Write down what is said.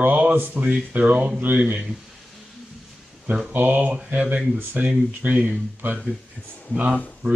All asleep, they're all dreaming, they're all having the same dream, but it's not